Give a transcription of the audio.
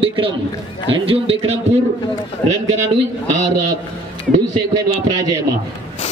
Vikram Anjum Vikrampur run कना नुई और दुई से खन वा प्राइज एमा।